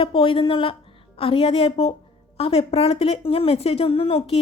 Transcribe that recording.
പോയതെന്നുള്ള അറിയാതെയായപ്പോൾ ആ വെപ്രാളത്തിൽ ഞാൻ മെസ്സേജ് ഒന്നും നോക്കി.